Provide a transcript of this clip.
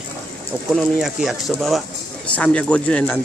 お好み焼き焼きそばは350円なん。